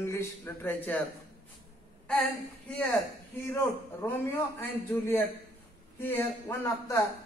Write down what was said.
English literature. And here he wrote Romeo and Juliet. Here one of the